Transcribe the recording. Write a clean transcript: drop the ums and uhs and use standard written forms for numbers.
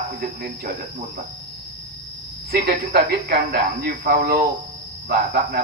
Dựng nên trời đất muôn vật. Xin cho chúng ta biết can đảm như Phaolô và Barnabas.